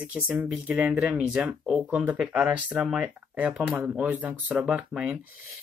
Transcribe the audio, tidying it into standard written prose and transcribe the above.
Kesin bilgilendiremeyeceğim. O konuda pek araştırma yapamadım. O yüzden kusura bakmayın.